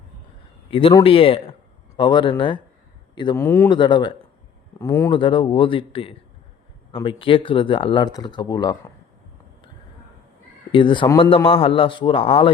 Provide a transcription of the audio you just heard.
இதனுடைய பவர் என்ன? இதை மூணு தடவை ஓதிட்டு நம்ம கேட்குறது அல்லாஹ்விடத்தில் கபூல் ஆகும். இது சம்பந்தமாக அல்லாஹ் சூர ஆல.